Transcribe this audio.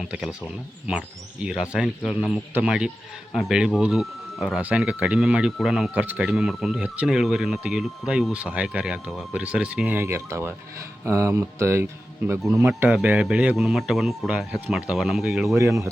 ಅಂತ ಕೆಲಸವನ್ನು ಮಾಡ್ತವೆ. ಈ ರಾಸಾಯನಿಕಗಳನ್ನ ಮುಕ್ತ ಮಾಡಿ ಬೆಳಿಬೋದು. ರಾಸಾಯನಿಕ ಕಡಿಮೆ ಮಾಡಿ ಕೂಡ ನಾವು ಖರ್ಚು ಕಡಿಮೆ ಮಾಡಿಕೊಂಡು ಹೆಚ್ಚಿನ ಇಳುವರಿಯನ್ನು ತೆಗೆಯಲು ಕೂಡ ಇವು ಸಹಾಯಕಾರಿ ಆಗ್ತವೆ. ಪರಿಸರ ಸ್ನೇಹಿಯಾಗಿ ಇರ್ತವೆ. ಮತ್ತು ಗುಣಮಟ್ಟ, ಬೆಳೆಯ ಗುಣಮಟ್ಟವನ್ನು ಕೂಡ ಹೆಚ್ಚು ಮಾಡ್ತವೆ. ನಮಗೆ ಇಳುವರಿಯನ್ನು.